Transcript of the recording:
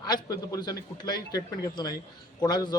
आजपर्यंत पोलिसांनी कुठलाही स्टेटमेंट घेतलं नाही, कोणाचं.